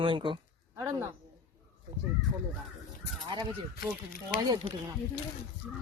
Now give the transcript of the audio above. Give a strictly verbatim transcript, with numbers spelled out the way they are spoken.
വാങ്ങിക്കോ. അവിടെ നിന്നോ. ആരാ ചെരുപ്പ്? ഓന് ചെരുപ്പിട്ടിക്കണോ?